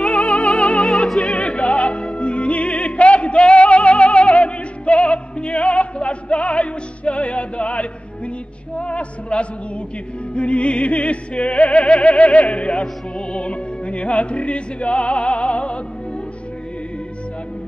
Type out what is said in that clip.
Тебя, и никогда ничто, не охлаждающая даль, ни час разлуки, ни веселья шум не отрезвят души.